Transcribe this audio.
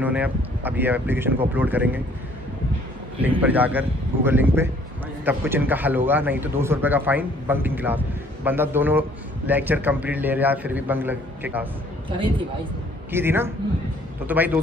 इन्होंने अब ये एप्लीकेशन को अपलोड करेंगे लिंक पर जाकर, गूगल लिंक पे, तब कुछ इनका हल होगा, नहीं तो 200 रुपये का fine bunking class. बंदा दोनों लेक्चर कंप्लीट ले रहा है फिर भी बंक लग के क्लास करी थी भाई, की थी ना। तो भाई 200।